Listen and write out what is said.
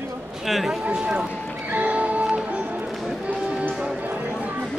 Allez.